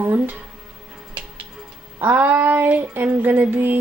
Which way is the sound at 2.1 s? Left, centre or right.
Right.